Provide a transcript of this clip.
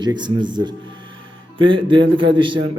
Göreceksinizdir. Ve değerli kardeşlerim,